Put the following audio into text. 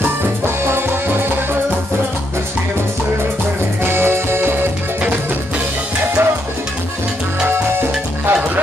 Por favor, no me maltrates, quiero ser feliz.